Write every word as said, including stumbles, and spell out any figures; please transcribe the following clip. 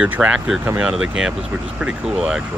Your tractor coming onto the campus, which is pretty cool, actually.